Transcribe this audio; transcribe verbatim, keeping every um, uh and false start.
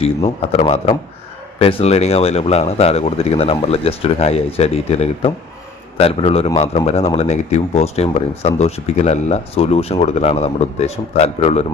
ചെയ്യുന്നു, അത്രമാത്രം. Personal reading available ആണ്. താഴെ കൊടുത്തിരിക്കുന്ന നമ്പറിൽ ജസ്റ്റ് ഒരു ഹായ് അയച്ചാൽ ഡീറ്റെയിൽ കിട്ടും. താല്പര്യമുള്ളവർ മാത്രം വരാം. നമ്മൾ നെഗറ്റീവും പോസിറ്റീവും പറയും. സന്തോഷിപ്പിക്കലല്ല, സൊല്യൂഷൻ കൊടുക്കലാണ് നമ്മുടെ ഉദ്ദേശം. താല്പര്യമുള്ളവർ.